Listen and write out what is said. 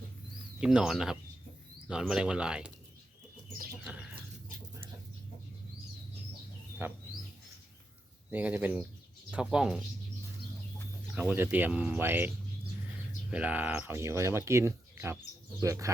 กินหนอนนะครับ หนอนแมลงวันลาย ครับ นี่ก็จะเป็นข้าวกล้อง เขาก็จะเตรียมไว้ เวลาเขาหิวก็จะมากินครับ เปลือกไข่